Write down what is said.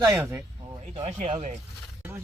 કાંઈ હશે. એ તો હશે હવે.